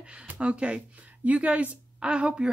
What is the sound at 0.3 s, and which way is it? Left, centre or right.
Speech, right.